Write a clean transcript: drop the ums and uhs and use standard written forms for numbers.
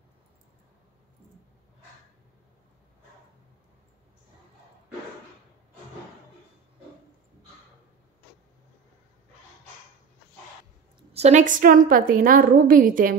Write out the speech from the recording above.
So next one பார்த்தீங்கன்னா Ruby with.